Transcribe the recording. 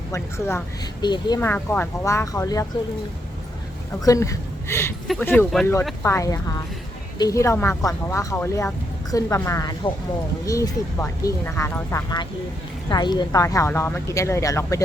บนเครื่องดีที่มาก่อนเพราะว่าเขาเรียกขึ้น อยู่บนรถไฟนะคะ ดีที่เรามาก่อนเพราะว่าเขาเรียกขึ้นประมาณ6โมง20 boarding นะคะ เราสามารถที่จะยืนต่อแถวรอเมื่อกี้ได้เลย เดี๋ยวลองไปเดิน